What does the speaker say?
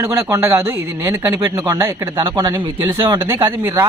అనుకునే కొండ కాదు, ఇది నేను కనిపెట్టిన కొండ. ఇక్కడ ధనకొండ అని మీకు తెలిసే ఉంటుంది. కానీ మీరు.